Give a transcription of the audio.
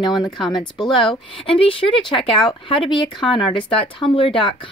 Know in the comments below, and be sure to check out howtobeaconartist.tumblr.com.